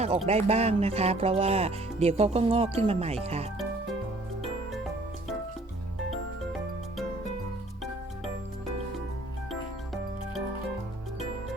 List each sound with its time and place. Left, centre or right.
0.3 s speech: centre
9.5 s music: centre